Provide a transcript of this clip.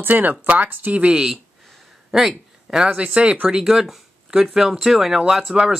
Of Fox TV. Alright, and as I say, pretty good film too. I know lots of others.